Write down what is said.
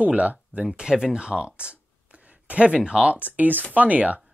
Taller than Kevin Hart. Kevin Hart is funnier.